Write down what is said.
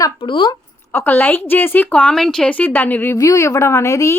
అప్పుడు ఒక లైక్ చేసి కామెంట్ చేసి దాన్ని రివ్యూ ఇవ్వడం అనేది.